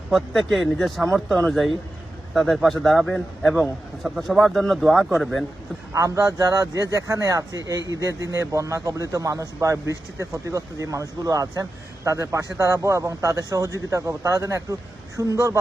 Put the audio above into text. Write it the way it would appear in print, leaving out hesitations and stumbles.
প্রত্যেকে নিজের সামর্থ্য অনুযায়ী তাদের পাশে দাঁড়াবেন এবং সবার জন্য দোয়া করবেন। আমরা যারা যে যেখানে আছি এই ঈদের দিনে বন্যা কবলিত মানুষ বা বৃষ্টিতে ক্ষতিগ্রস্ত যে মানুষগুলো আছেন তাদের পাশে দাঁড়াবো এবং তাদের সহযোগিতা করবো, তারা যেন একটু সুন্দর।